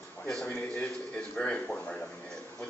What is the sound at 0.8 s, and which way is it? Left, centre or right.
A man's voice, centre.